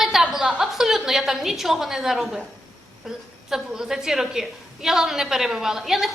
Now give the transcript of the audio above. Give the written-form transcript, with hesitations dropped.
Мета була абсолютно, я там нічого не заробила за ці роки. Я вам не перебивала. Я не